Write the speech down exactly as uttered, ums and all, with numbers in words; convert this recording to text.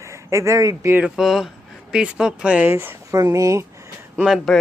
A very beautiful, peaceful place for me, my bird.